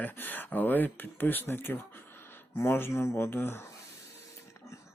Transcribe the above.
Але підписників можна буде.